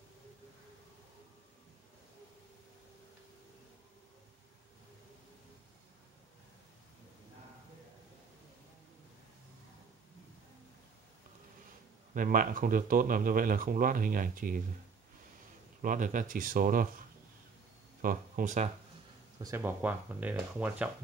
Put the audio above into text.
Này mạng không được tốt lắm, do vậy là không loát được hình ảnh, chỉ loát được các chỉ số thôi. Rồi, không sao, tôi sẽ bỏ qua, vấn đề này không quan trọng.